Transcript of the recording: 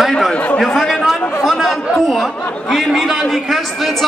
Heidolf. Wir fangen an von am Tor, gehen wieder an die Köstritzer.